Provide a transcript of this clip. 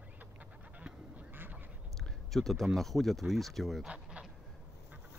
Что-то там находят, выискивают.